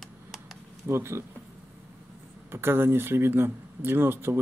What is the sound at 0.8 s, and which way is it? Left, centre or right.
Speech, right.